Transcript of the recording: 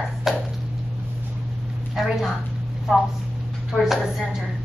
Every time, cross towards the center.